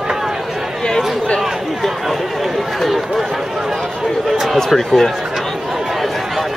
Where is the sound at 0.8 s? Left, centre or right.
Left.